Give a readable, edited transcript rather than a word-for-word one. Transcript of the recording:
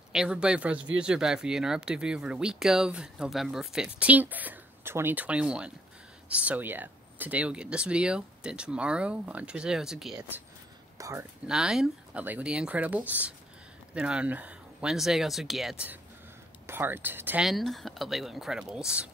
Hey everybody, for us viewers, are back for the interrupted video for the week of November 15th, 2021. So yeah, today we'll get this video, then tomorrow on Tuesday we'll get part 9 of LEGO The Incredibles. Then on Wednesday I also get part 10 of LEGO Incredibles.